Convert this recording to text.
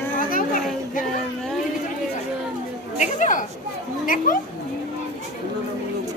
দেখেছো? দেখো।